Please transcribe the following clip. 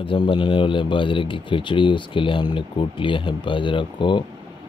आज हम बनाने वाले बाजरे की खिचड़ी। उसके लिए हमने कूट लिया है बाजरा को।